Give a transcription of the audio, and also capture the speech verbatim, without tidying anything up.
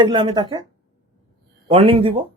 দেখলে আমি তাকে ওয়ার্নিং দিব।